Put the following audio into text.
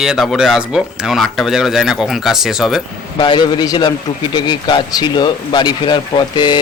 তারপরে আসবো। এখন 8টা বেজে গেলে, জানি না কখন কাজ শেষ হবে। বাইরে বেরিয়েছিলাম, টুকিটাকি কাজ ছিল। বাড়ি ফেরার পথে।